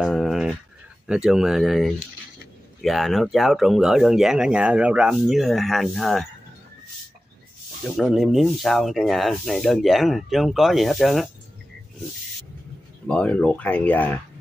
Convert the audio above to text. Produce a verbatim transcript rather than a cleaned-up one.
À, nói chung là gà nấu cháo trộn gỏi đơn giản cả nhà, rau răm với hành ha. Chút nữa nêm nếm sao cả nhà, này đơn giản chứ không có gì hết trơn á. Bỏ luộc hai con gà.